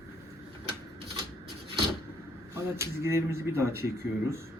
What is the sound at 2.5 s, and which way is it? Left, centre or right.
Speech, centre.